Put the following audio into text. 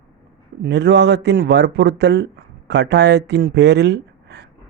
நிர்வாகத்தின் வற்புறுத்தல் கட்டாயத்தின் பேரில்.